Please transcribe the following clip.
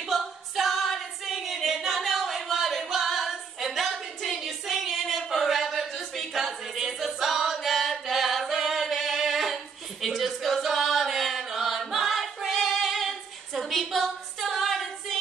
People started singing it, not knowing what it was, and they'll continue singing it forever just because it is a song that doesn't end. It just goes on and on, my friends. So people started singing.